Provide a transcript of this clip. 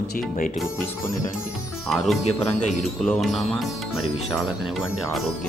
బయటకు తీసుకొని రండి. ఆరోగ్యపరంగా ఇరుకులో ఉన్నామా? మరి విశాలతనివ్వండి, ఆరోగ్యం.